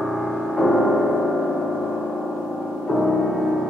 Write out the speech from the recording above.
(no speech)